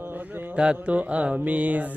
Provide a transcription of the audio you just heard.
তা তো আমি।